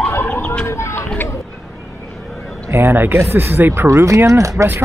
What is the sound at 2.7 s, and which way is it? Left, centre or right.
Speech, right.